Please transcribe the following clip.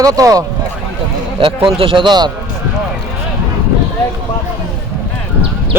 কত? 1,50,000।